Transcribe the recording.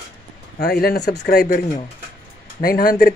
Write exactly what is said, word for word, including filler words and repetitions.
Ah, ilan na subscriber nyo? nine hundred.